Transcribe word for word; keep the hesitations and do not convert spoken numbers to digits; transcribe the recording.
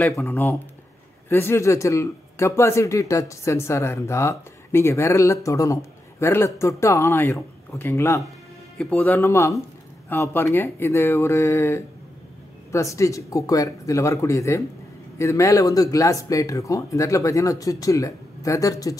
பண்ணணும். Resistive touch capacity touch சென்சாராக இருந்தால் நீங்கள் விரலில் தொடணும். விரலை தொட்டு ஆன் ஆயிரும். ஓகேங்களா? இப்போ உதாரணமாக பாருங்கள், இந்த ஒரு ப்ரெஸ்டீஜ் குக்வேர் இதில் வரக்கூடியது. இது மேலே வந்து கிளாஸ் பிளேட் இருக்கும். இந்த இடத்துல பார்த்தீங்கன்னா சுவிட்ச் இல்லை, வெதர் சுவிட்ச்.